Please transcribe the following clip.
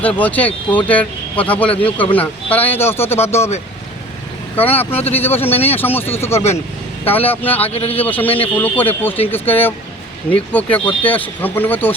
বলছে কোর্টের কথা বলে নিয়োগ করবে না, তারা আইনের ব্যবস্থা হতে বাধ্য হবে। কারণ আপনারা তো রিজার্ভেশন মেনেই সমস্ত কিছু করবেন, তাহলে আপনার আগের রিজার্ভেশন মেনে ফলো করে পোস্ট ইনক্রিজ করে নিয়োগ প্রক্রিয়া করতে সম্পন্ন করতে।